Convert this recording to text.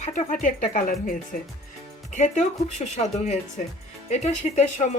ফাটাফাটি একটা কালার হয়েছে, খেতেও খুব সুস্বাদু হয়েছে। এটা শীতের সময়।